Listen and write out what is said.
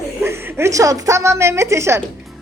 3 oldu. Tamam Mehmet Yaşar.